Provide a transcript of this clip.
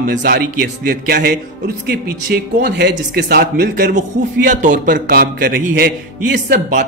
मज़ारी की असलियत क्या है और उसके पीछे कौन है जिसके साथ मिलकर वो खुफिया तौर पर काम कर रही है, ये सब बात।